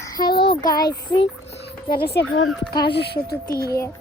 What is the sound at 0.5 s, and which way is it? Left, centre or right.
Speech, centre.